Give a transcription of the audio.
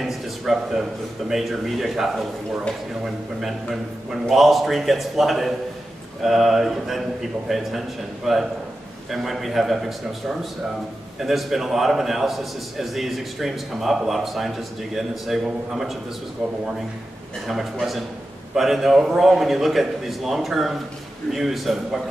Disrupt the major media capital of the world. You know, when Wall Street gets flooded, then people pay attention. And when we have epic snowstorms, and there's been a lot of analysis as these extremes come up, a lot of scientists dig in and say, well, how much of this was global warming and how much wasn't? But in the overall, when you look at these long-term views of what